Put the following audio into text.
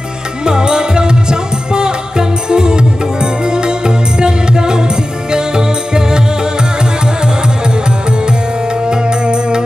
Malah kau campakkanku dan kau tinggalkan.